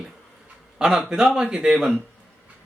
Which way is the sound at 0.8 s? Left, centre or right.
Centre.